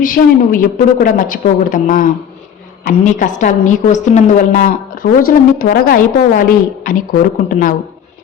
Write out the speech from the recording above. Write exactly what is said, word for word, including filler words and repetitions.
విషయాన్ని నువ్వు ఎప్పుడూ కూడా మర్చిపోకూడదమ్మా. అన్ని కష్టాలు నీకు వస్తున్నందువలన రోజులన్నీ త్వరగా అయిపోవాలి అని కోరుకుంటున్నావు.